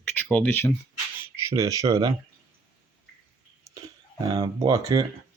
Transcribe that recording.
Küçük olduğu için şuraya şöyle bu akü.